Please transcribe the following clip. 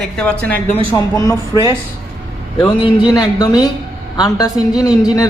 দেখতে পাচ্ছেন একদমই সম্পূর্ণ ফ্রেশ এবং ইঞ্জিন একদমই আনটাচ ইঞ্জিন। ইঞ্জিনের।